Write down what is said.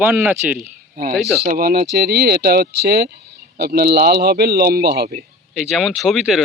সাভান্না cherry, হ্যাঁ, তাই তো? সাভানা চেরি, এটা হচ্ছে আপনার লাল হবে, লম্বা হবে। এই যেমন ছবিতে।